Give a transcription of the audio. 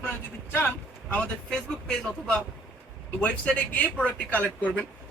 আপনারা যদি চান আমাদের ফেসবুক পেজ অথবা ওয়েবসাইটে গিয়ে প্রোডাক্টটি কালেক্ট করবেন।